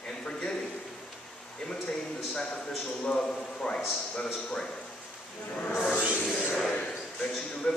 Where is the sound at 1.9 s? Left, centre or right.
Centre.